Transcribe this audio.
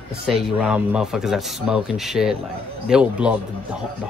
Let's say you around motherfuckers that smoke and shit, like they will blow up the